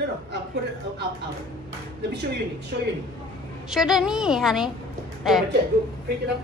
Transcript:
No, put it out, out. Let me show you knee. Show your knee. Show the knee, honey. There. Yeah, but yeah, go pick it up.